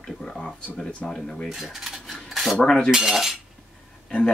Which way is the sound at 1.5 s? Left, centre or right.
Centre.